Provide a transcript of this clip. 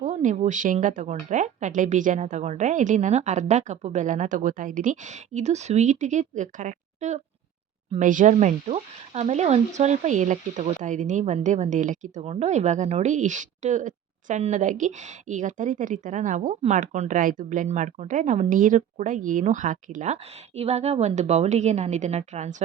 ನೀವು ಶೇಂಗಾ ತೊಗೊಂಡ್ರೆ, ಕಡಲೆ ಬೀಜನ ತೊಗೊಂಡ್ರೆ, ಇಲ್ಲಿ ನಾನು ಅರ್ಧ ಕಪ್ಪು ಬೆಲ್ಲನ ತೊಗೋತಾ ಇದ್ದೀನಿ. ಇದು ಸ್ವೀಟಿಗೆ ಕರೆಕ್ಟ್ ಮೆಷರ್ಮೆಂಟು. ಆಮೇಲೆ ಒಂದು ಸ್ವಲ್ಪ ಏಲಕ್ಕಿ ತೊಗೋತಾ ಇದ್ದೀನಿ. ಒಂದೇ ಒಂದು ಏಲಕ್ಕಿ ತೊಗೊಂಡು ಇವಾಗ ನೋಡಿ ಇಷ್ಟು ಸಣ್ಣದಾಗಿ ಈಗ ತರಿ ತರಿ ಥರ ನಾವು ಮಾಡಿಕೊಂಡ್ರೆ ಆಯಿತು. ಬ್ಲೆಂಡ್ ಮಾಡಿಕೊಂಡ್ರೆ ನಾವು ನೀರು ಕೂಡ ಏನೂ ಹಾಕಿಲ್ಲ. ಇವಾಗ ಒಂದು ಬೌಲಿಗೆ ನಾನು ಇದನ್ನು ಟ್ರಾನ್ಸ್ಫರ್.